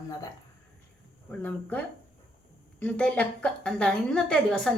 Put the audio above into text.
അപ്പോൾ നമുക്ക് ഇന്നത്തെ ലക്ക് എന്താണ്, ഇന്നത്തെ ദിവസം.